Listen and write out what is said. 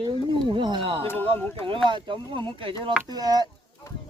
Nyuj thiab. Cov muaj hmoov keem ces los tw.